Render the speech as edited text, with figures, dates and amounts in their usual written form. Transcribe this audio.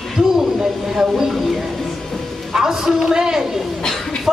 دون الهوية، عصر مال.